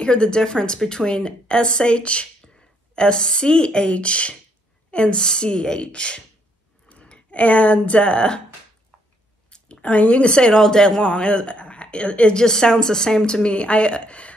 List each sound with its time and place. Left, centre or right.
0.0 s a woman's voice: left
9.5 s a sound: left
9.8 s a woman's voice: left
10.3 s a woman's voice: left
12.4 s a woman's voice: centre